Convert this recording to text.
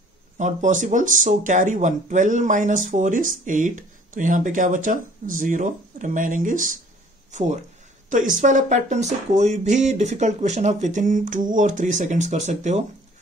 Not possible, so carry 1. 12 minus 4 is 8, तो यहाँ पे क्या बचा 0, रिमेनिंग is 4। तो इस वाले पैटर्न से कोई भी डिफिकल्ट क्वेश्चन आप विद इन 2 और 3 सेकंड्स कर सकते हो।